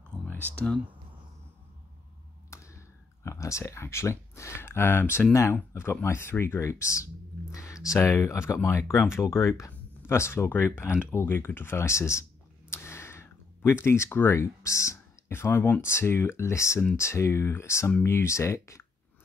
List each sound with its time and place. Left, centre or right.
0.4 s speech: right
2.5 s a sound: left
3.3 s speech: left
5.3 s speech: left
11.1 s a sound: left
13.8 s speech: left